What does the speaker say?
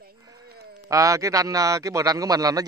Cái bờ ranh của mình là nó.